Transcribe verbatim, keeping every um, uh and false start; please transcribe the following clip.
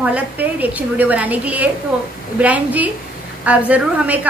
मोहलत पे reaction video बनाने के लिए। तो इब्राहिम जी, आप ज़रूर हमें।